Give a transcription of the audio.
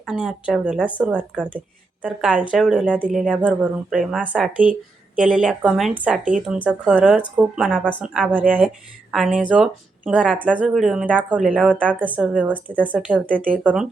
आणि आजच्या व्हिडिओला सुरुवात करते. तर कालच्या व्हिडिओला दिलेल्या भरभरून प्रेमासाठी, केलेल्या कमेंटसाठी तुमचं खरंच खूप मनापासून आभारी आहे. आणि जो घरातला जो व्हिडिओ मी दाखवलेला होता, कसं व्यवस्थित असं ठेवते ते करून.